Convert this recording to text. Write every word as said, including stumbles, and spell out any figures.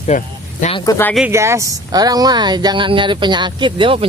Tuh, nyangkut lagi guys. Orang mah jangan nyari penyakit, dia mah.